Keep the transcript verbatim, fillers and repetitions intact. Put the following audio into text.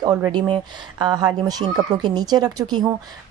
Already मैं हाली machine कपड़ों के नीचे रख चुकी हूँ।